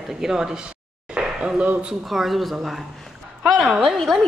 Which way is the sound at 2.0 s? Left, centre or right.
Centre.